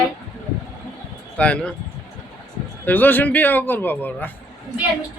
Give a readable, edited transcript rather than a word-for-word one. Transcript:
তাই না? জসিম বিয়াও করবো আবার। বিয়ার মিষ্টি।